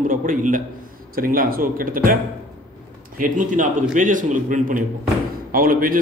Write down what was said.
ரூபா கூட இல்லை, சரிங்களா? ஸோ கிட்டத்தட்ட 840 பேஜஸ் உங்களுக்கு பிரிண்ட் பண்ணியிருக்கோம். அவ்வளோ பேஜஸ்.